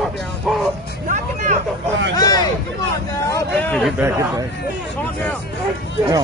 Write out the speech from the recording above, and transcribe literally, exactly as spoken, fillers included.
Knock him out. Hey, come on now. Hey, get back, get back. Calm down. No.